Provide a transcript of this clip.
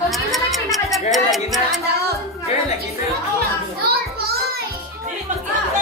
Girl, lagi na. Girl, lagi na. No boy. Dili mag.